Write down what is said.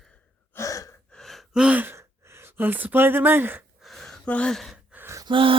Lan. Lan Spiderman. Lan. Lan.